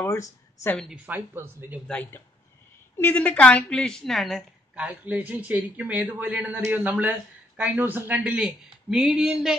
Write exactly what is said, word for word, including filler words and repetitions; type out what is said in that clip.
Covers seventy five percentage of the item. ഇനി ഇതിന്റെ കാൽക്കുലേഷനാണ്. Calculation ശരിക്കും ഏതുപോലെയാണെന്നറിയോ? നമ്മൾ കഴിഞ്ഞ ദിവസം കണ്ടില്ലേ, മീഡിയന്റെ.